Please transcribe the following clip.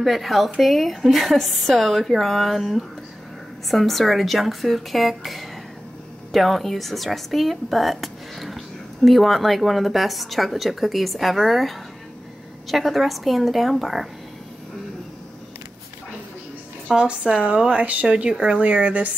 A bit healthy, so if you're on some sort of junk food kick, don't use this recipe, but if you want like one of the best chocolate chip cookies ever, check out the recipe in the down bar. Also, I showed you earlier this